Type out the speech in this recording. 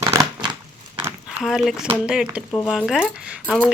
Horlicks வந்து எடுத்துகிட்டு போவாங்க. அவங்க.